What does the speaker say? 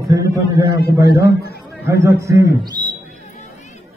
फेरि पनि रेखाको बाहिर आइजक सी।